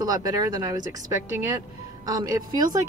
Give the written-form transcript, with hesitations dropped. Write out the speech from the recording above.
A lot better than I was expecting it. It feels like